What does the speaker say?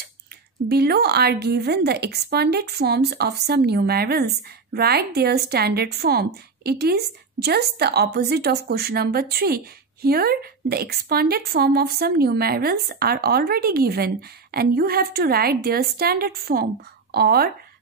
Below are given the expanded forms of some numerals. Write their standard form. It is just the opposite of question number 3. Here, the expanded form of some numerals are already given and you have to write their standard form or